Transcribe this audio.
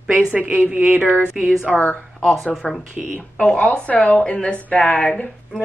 Basic aviators. These are also from Quay. Oh, also in this bag, I'm